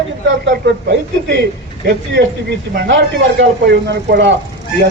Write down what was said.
ఆలోచించాల్సినటువంటి పరిస్థితి SC, ST, BC, minority వర్గాలపై ఉందని కూడా మీ.